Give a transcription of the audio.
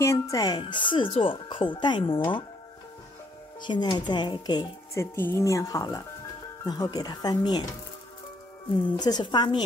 天在试做口袋馍，现在在给这第一面好了，然后给它翻面。这是发面。